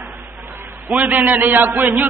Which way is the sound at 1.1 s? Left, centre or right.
Right.